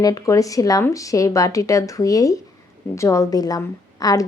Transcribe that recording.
করেছিলাম সেই বাটিটা ধুয়েই জল দিলাম। আর।